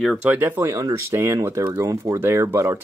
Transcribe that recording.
So I definitely understand what they were going for there, but